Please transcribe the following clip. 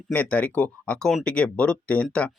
8ನೇ ತಾರೀಕು ಅಕೌಂಟಿಗೆ ಬರುತ್ತೆ ಅಂತ.